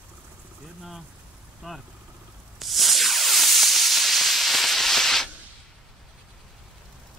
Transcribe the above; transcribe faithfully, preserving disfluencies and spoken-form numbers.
Jedna, start.